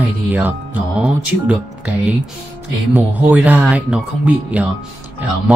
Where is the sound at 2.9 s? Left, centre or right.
Centre.